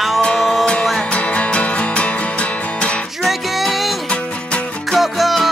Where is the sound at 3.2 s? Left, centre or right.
Centre.